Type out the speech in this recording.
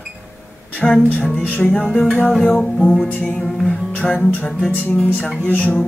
潺潺的水呀流呀流不停，串串的清香也数。